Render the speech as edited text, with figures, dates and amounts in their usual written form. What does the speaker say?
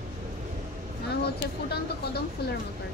মনে হচ্ছে ফুটন্ত কদম ফুলের মতো।